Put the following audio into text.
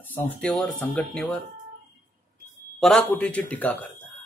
संस्थेवर, संघटनेवर पराकोटीची टीका करता.